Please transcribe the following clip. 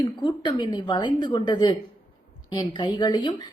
கூட்டம் என்னை வளைந்து கொண்டது. என் கைகளையும்